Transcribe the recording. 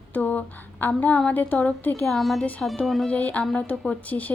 তো আমরা আমাদের তরফ থেকে আমাদের সাধ্য অনুযায়ী আমরা তো করছি।